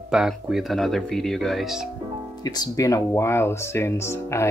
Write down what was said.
Back with another video, guys. It's been a while since I